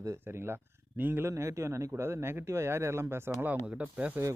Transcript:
சரிங்களா? நீங்களும் நெகட்டிவாக நினைக்கக்கூடாது. நெகட்டிவாக யார் யாரெல்லாம் பேசுகிறாங்களோ அவங்கக்கிட்ட பேசவே.